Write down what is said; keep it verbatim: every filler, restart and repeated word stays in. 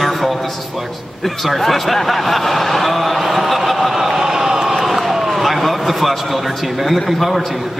Our fault, this is Flex. Sorry, Flash. Uh, I love the Flash Builder team and the compiler team.